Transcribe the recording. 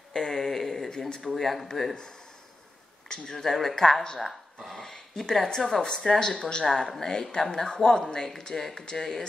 Więc był jakby czymś w rodzaju lekarza. Aha. I pracował w straży pożarnej, tam na Chłodnej, gdzie